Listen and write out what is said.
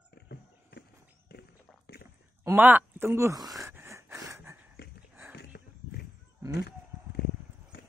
Emak, tunggu.